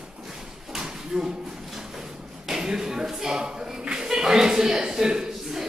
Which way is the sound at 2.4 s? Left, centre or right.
Centre.